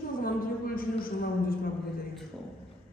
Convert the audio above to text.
Não, não tenho colher no chão, não, deixa para bocadinho.